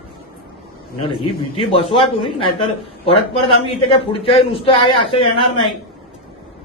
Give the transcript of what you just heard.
नाही, ही भीती बसवा तुम्ही, नाहीतर परत परत आम्ही इथे काय पुढच्या वेळी नुसतं आहे असं येणार नाही.